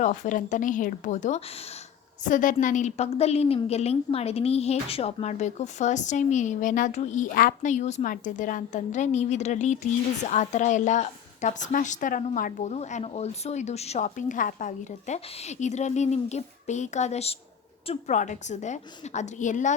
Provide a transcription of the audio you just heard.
Offer ಅಂತಲೇ ಹೇಳ್ಬೋದು. So that ನಾನು ಇಲ್ಲಿ ಪಕ್ಕದಲ್ಲಿ ನಿಮಗೆ ಲಿಂಕ್ ಮಾಡಿದ್ದೀನಿ ಹೇಗೆ ಶಾಪ್ ಮಾಡಬೇಕು. ಫಸ್ಟ್ ಟೈಮ್ ನೀವೇನಾದರೂ ಈ ಆ್ಯಪ್ನ ಯೂಸ್ ಮಾಡ್ತಿದ್ದೀರಾ ಅಂತಂದರೆ, ನೀವು ಇದರಲ್ಲಿ ರೀಲ್ಸ್ ಆ ಥರ ಎಲ್ಲ ಡಬ್ಸ್ಮ್ಯಾಶ್ ಥರನೂ ಮಾಡ್ಬೋದು. ಆ್ಯಂಡ್ ಆಲ್ಸೋ ಇದು ಶಾಪಿಂಗ್ ಆ್ಯಪ್ ಆಗಿರುತ್ತೆ. ಇದರಲ್ಲಿ ನಿಮಗೆ ಬೇಕಾದಷ್ಟು ಪ್ರಾಡಕ್ಟ್ಸ್ ಇದೆ. ಅದ್ರ ಎಲ್ಲ.